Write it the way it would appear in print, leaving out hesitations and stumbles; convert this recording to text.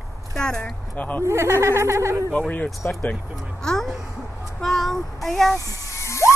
Better. Uh-huh. What were you expecting? Well, I guess.